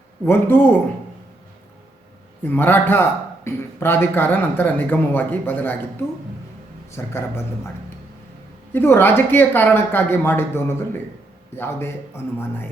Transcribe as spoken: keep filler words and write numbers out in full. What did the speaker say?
ಒಂದು ಈ ಮರಾಠ ಪ್ರಾಧಿಕಾರ ನಂತರ ನಿಗಮವಾಗಿ ಬದಲಾಗಿತ್ತು, ಸರ್ಕಾರ ಬದಲು ಮಾಡಿತ್ತು. ಇದು ರಾಜಕೀಯ ಕಾರಣಕ್ಕಾಗಿ ಮಾಡಿದ್ದು ಅನ್ನೋದರಲ್ಲಿ ಯಾವುದೇ ಅನುಮಾನ ಇಲ್ಲ.